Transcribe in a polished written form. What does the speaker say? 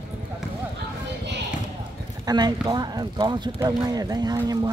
Anh này có sút công ngay ở đây, hai anh em mua.